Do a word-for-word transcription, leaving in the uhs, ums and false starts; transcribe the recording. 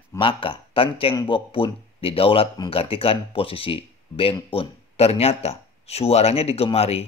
Maka Tan Cheng Bock pun didaulat menggantikan posisi Beng Un. Ternyata suaranya digemari.